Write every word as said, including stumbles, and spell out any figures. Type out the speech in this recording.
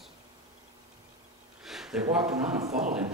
They walked around and followed him.